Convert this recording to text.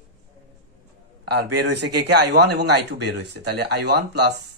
আর বের হয়েছে কে কে? I1 এবং I2 বের হয়েছে। তাহলে I1 plus